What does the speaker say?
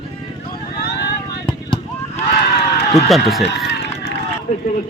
দুর্দান্ত সেভ।